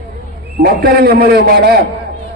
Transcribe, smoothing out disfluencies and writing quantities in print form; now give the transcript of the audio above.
மக்களின் எம்எல்ஏமான.